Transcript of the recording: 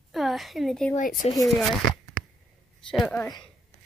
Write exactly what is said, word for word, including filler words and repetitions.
Uh, in the daylight, so here we are. So, uh,